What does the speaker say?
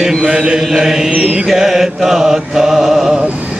Shimmer लई कहता था।